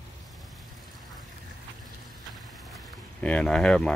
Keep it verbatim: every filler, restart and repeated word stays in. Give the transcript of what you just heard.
And I have my